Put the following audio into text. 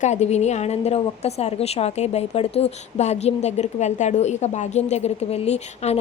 అది విని ఆనందరావు ఒక్కసారిగా షాక్ అయి భయపడుతూ భాగ్యం దగ్గరకు వెళ్తాడు. ఇక భాగ్యం దగ్గరకు వెళ్ళి.